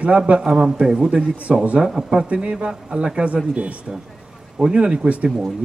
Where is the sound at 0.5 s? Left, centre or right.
Centre.